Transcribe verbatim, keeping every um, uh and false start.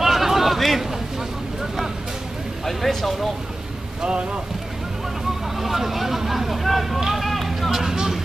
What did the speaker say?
Martín, ¿hay mesa o no? No, no.